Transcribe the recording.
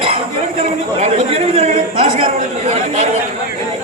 వెనక్కి జరగండి, కొద్దిగా వెనక్కి జరగండి. మాస్టర్ గారు.